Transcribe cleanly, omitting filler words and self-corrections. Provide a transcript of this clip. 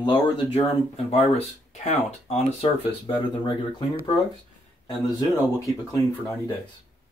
Lower the germ and virus count on a surface better than regular cleaning products, and the Zoono will keep it clean for 90 days.